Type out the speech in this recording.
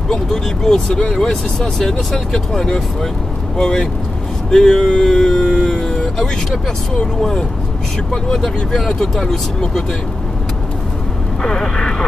Bordeaux-Libourne, ça doit... Ouais, c'est ça, c'est la Nationale 89, ouais. Ouais. Et ah oui, je l'aperçois au loin. Je suis pas loin d'arriver à la Totale aussi de mon côté.